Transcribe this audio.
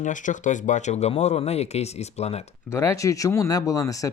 Що хтось бачив Гамору на якійсь із планет. До речі, чому Небула несе